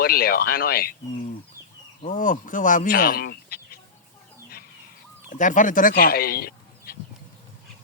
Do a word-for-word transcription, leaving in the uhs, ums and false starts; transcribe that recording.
บิดแล้วห้าน้อย อืม โอ้คือว่ามี สาม อาจารย์ฟันในตัวไหนก่อน ไอ้